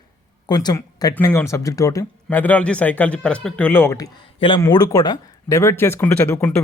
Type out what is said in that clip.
కొంచెం కఠినంగా ఉన్న సబ్జెక్ట్ ఒకటి, మెథడాలజీ సైకాలజీ పర్స్పెక్టివ్లో ఒకటి. ఇలా మూడు కూడా డివైడ్ చేసుకుంటూ చదువుకుంటూ.